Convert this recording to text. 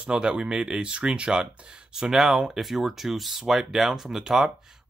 Know that we made a screenshot. So now if you were to swipe down from the top,